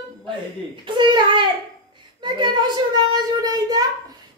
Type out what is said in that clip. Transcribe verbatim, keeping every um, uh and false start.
الله يهديك. قصير عار ما كان حشومه جنيده.